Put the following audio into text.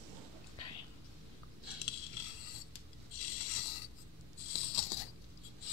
Okay.